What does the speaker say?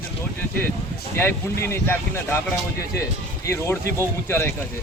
Road જે છે ત્યાં કુંડીની ટાંકીના ઢાંકણાઓ જે છે એ રોડથી બહુ ઊંચા રાખ્યા છે.